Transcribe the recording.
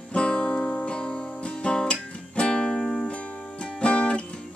(no speech)